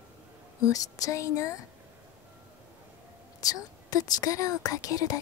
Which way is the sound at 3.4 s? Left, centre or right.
Left.